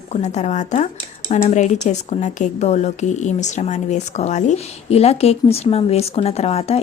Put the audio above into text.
తర్వాత మనం రెడీ చేసుకున్న కేక్ బౌల్లోకి ఈ మిశ్రమాన్ని వేసుకోవాలి. ఇలా కేక్ మిశ్రమం వేసుకున్న తర్వాత